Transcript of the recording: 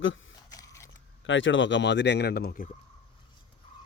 കഴിച്ചോടെ നോക്കാം മധുരം എങ്ങനെയുണ്ടെന്ന് നോക്കിയേക്കാം.